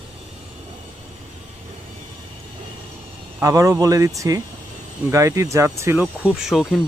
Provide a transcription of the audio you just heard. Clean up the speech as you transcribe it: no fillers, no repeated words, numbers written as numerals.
আবারও বলে দিচ্ছি, গাড়িটি যাচ্ছিল খুব শৌখিন।